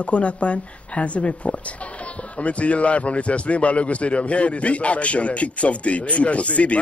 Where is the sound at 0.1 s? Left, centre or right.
Left.